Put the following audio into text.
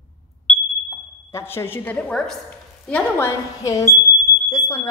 That shows you that it works. The other one is this one.